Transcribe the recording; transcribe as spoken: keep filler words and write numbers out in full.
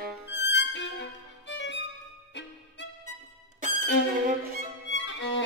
(no speech)